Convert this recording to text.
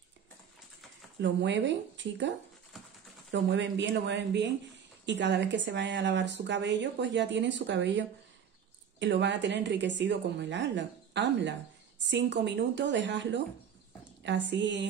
Lo mueven, chicas. Lo mueven bien, lo mueven bien. Y cada vez que se vayan a lavar su cabello, pues ya tienen su cabello y lo van a tener enriquecido con el amla. 5 minutos, dejarlo así.